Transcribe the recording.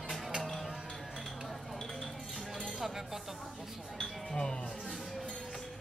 これの食べ方とかそう。うん。